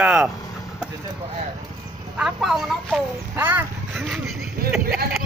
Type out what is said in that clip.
Apa ngono ku? Hah?